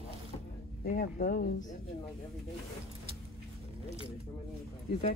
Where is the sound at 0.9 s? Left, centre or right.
Left.